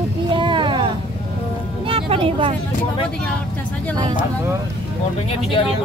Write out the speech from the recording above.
Rupiah. Ini apa nih, Bang? Bapak tinggal cas aja lagi. Powerbanknya 3.000.